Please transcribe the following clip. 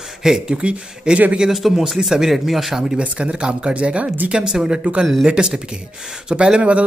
है, क्योंकि ये जो एपीके दोस्तों मोस्टली सभी Redmi और Xiaomi device के अंदर काम कर जाएगा। Gcam 7.2 का लेटेस्ट एपीके है। सो पहले मैं बता